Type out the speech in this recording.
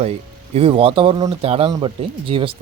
ఇవి వాతావరణంలోని తేడాలను బట్టి జీవిస్తాయి.